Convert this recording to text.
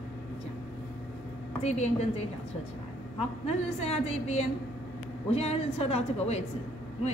这样，这边跟这条车起来。好，那是剩下这一边，我现在是车到这个位置，因为。